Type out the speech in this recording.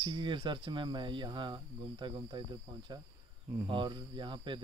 इसी की रिसर्च में मैं यहाँ घूमता घूमता इधर पहुँचा और यहाँ पे।